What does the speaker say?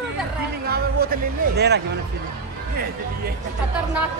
Feeling आवे वो तो ले ले। ले रखी मैंने फीलिंग। खतरनाक।